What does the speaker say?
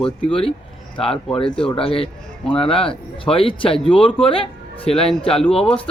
ভর্তি করি। তারপরেতে ওটাকে ওনারা স্বইচ্ছায় জোর করে সেলাইন চালু অবস্থা।